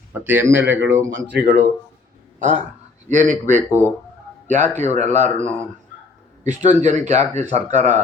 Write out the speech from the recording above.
ಮತ್ತು MLAಗಳು, ಮಂತ್ರಿಗಳು ಏನಕ್ಕೆ ಬೇಕು? ಯಾಕೆ ಇವರೆಲ್ಲರೂ ಇಷ್ಟೊಂದು ಜನಕ್ಕೆ ಯಾಕೆ ಸರ್ಕಾರ?